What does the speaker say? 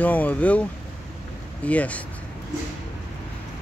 Był, jest.